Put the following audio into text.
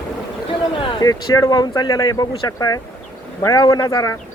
एक शेड वाहून चाललेला आहे, बघू शकताय. भयावह नजारा.